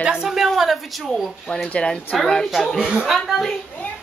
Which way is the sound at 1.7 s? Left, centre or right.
Centre.